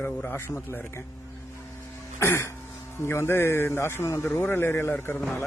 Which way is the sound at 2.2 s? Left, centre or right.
Left.